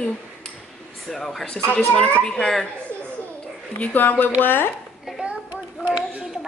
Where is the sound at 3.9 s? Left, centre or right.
Left.